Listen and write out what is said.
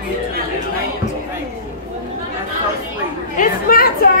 It's my turn.